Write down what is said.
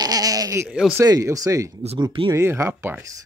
Eu sei, eu sei. Os grupinhos aí, rapaz.